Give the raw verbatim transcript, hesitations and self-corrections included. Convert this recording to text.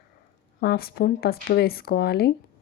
Half spoon పసుపు వేసుకోవాలి.